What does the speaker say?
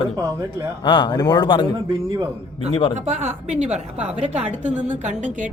പറഞ്ഞിട്ടില്ല. ആ, അനുമോളോട് പറഞ്ഞു. ബിന്നി പറഞ്ഞു. ബിന്നി പറഞ്ഞു. അപ്പൊ ബിന്നി പറഞ്ഞു. അപ്പൊ അവരൊക്കെ അടുത്ത് നിന്ന് കണ്ടും കേട്ടും.